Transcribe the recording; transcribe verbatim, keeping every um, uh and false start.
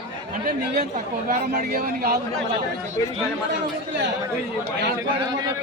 అంటే నువ్వేం తక్కువ బేరం అడిగేవని కాదు.